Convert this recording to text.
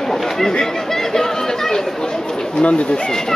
なんでどうしたの？